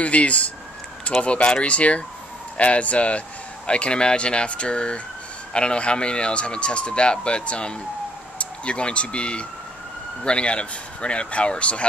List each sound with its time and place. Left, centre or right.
0.0 s a man's voice: left